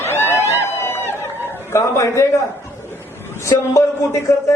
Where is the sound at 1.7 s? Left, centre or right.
Left.